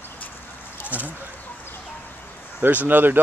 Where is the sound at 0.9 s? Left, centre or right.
Right.